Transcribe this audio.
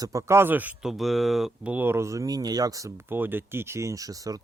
Це показую, щоб було розуміння, як себе поводять ті чи інші сорти.